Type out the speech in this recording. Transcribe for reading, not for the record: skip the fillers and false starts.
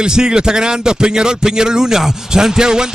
Del siglo está ganando Peñarol, Peñarol 1, Santiago Wanderers.